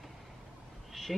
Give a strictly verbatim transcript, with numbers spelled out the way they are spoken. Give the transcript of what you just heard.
She